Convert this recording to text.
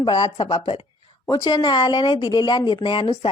बळाचा वापर. उच्च न्यायालयाने दिलेल्या निर्णयानुसार.